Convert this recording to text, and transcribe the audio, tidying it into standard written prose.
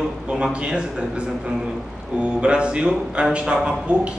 O Mackenzie está representando o Brasil, a gente está com a PUC.